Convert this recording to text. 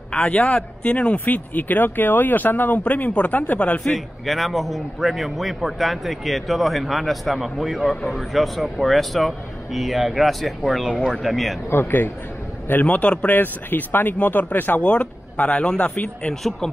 Allá tienen un Fit y creo que hoy os han dado un premio importante para el Fit. Sí, ganamos un premio muy importante que todos en Honda estamos muy orgullosos por eso y gracias por el award también. Ok. El Motor Press, Hispanic Motor Press Award para el Honda Fit en.